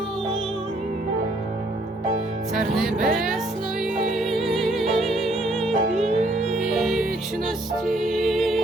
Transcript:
Цар небесної вічності.